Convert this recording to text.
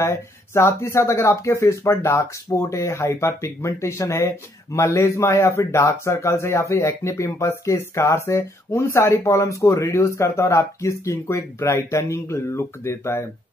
है। साथ ही साथ अगर आपके फेस पर डार्क स्पॉट है, हाइपर पिगमेंटेशन है, मलेज्मा है या फिर डार्क सर्कल्स है या फिर एक्ने पिंपल्स के स्कार्स है, उन सारी प्रॉब्लम्स को रिड्यूस करता है और आपकी स्किन को एक ब्राइटनिंग लुक देता है।